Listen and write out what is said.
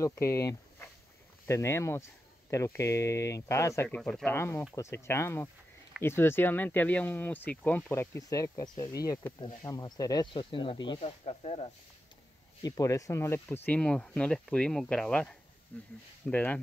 Lo que tenemos, de lo que en casa, que cortamos, cosechamos. Y sucesivamente había un musicón por aquí cerca ese día que pensamos hacer eso hace unos días. Caseras. Y por eso no les pudimos grabar, ¿verdad?